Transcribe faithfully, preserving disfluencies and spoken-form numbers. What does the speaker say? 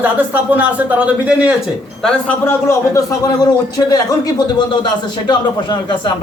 যাদের স্থাপনা আছে তারা তো বিদায় নিয়েছে, তাহলে স্থাপনাগুলো, অবৈধ স্থাপনাগুলো উচ্ছেদে এখন কি প্রতিবন্ধকতা আছে সেটাও আমরা প্রশাসনের কাছে আমরা।